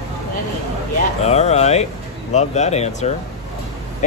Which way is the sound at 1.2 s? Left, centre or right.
Left.